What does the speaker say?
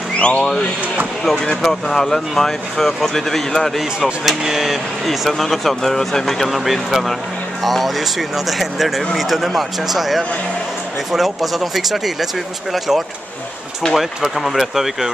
Ja, bloggen i Platenhallen. Majf har fått lite vila här. Det är islossning. Isen har gått sönder. Vad säger Mikael Norbin, tränare? Ja, det är ju synd att det händer nu mitt under matchen så här. Men vi får hoppas att de fixar till det så vi får spela klart. 2-1, vad kan man berätta vilka har gjort?